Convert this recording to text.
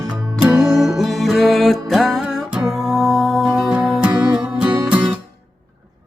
울었다오.